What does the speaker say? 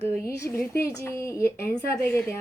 그 21페이지 N400에 대한.